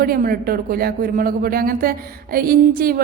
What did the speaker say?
പൊടി നമ്മൾ ഇട്ട് കൊടുക്കില്ല, കുരുമുളക് പൊടി, അങ്ങനത്തെ ഇഞ്ചി.